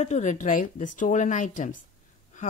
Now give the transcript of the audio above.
To retrieve the stolen items.